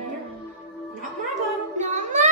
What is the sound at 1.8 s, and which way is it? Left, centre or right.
Child singing, right.